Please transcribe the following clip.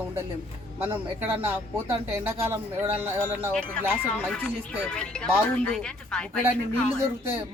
ఉండలేం. మనం ఎక్కడన్నా పోతా అంటే ఎండాకాలం ఎవరన్నా ఒక గ్లాసు మంచినీళ్ళు ఇస్తే బాగుండు, బుక్కెడన్ని నీళ్లు దొరికితే.